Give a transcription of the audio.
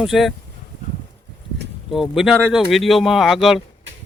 છે. તો બન્યા રહેજો વિડીયોમાં આગળ.